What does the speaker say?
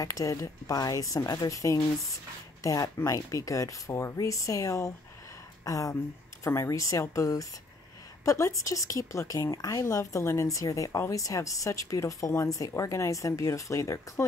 By some other things that might be good for resale, for my resale booth. But let's just keep looking. I love the linens here. They always have such beautiful ones. They organize them beautifully. They're clean.